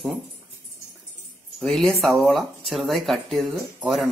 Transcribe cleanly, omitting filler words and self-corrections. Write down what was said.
വലിയ സവോള ചെറുതായി കട്ട് ചെയ്തത് ഒരെണ്ണം.